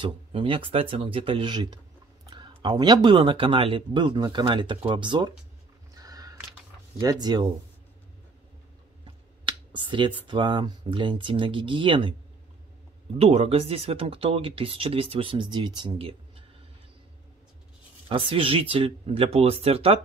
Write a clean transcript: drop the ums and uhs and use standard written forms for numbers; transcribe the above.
У меня, кстати, оно где-то лежит. А у меня был на канале такой обзор. Я делал средства для интимной гигиены. Дорого здесь в этом каталоге, 1289 тенге. Освежитель для полости рта.